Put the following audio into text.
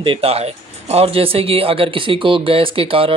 देता है। और जैसे कि अगर किसी को गैस के कारण।